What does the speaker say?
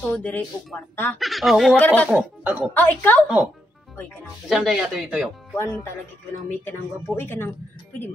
Dire og kwarta. Oh, ako. Oh, ikaw? Oh. Oy, kanang Saan tayo ato ito yo? Kuan man talaga ko nang may kanang gwapo oy, kanang pwede.